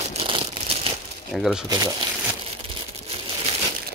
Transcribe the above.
1100 টাকা।